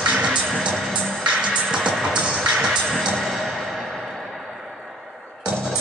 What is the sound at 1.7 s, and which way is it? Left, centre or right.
Music, right.